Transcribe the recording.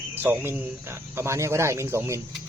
2 มิลประมาณนี้ก็ได้มิล2 มิล